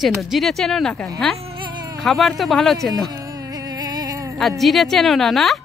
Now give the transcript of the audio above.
চেনো, জিরে চেনো না কেন? হ্যাঁ, খাবার তো ভালো চেনো, আর জিরে চেনো না? না।